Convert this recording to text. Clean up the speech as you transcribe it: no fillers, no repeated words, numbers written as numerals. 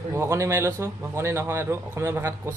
ভকনি মাৰি লৈছোঁ, ভকনি নহয় এইটো অসমীয়া ভাষাত।